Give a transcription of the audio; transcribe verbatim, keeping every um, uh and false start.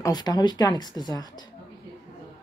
Aufnahmen habe ich gar nichts gesagt.